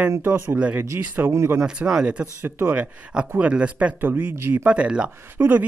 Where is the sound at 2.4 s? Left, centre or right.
Right.